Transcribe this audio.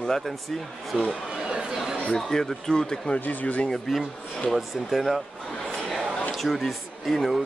Latency. So we have here the two technologies using a beam towards this antenna to this eNode.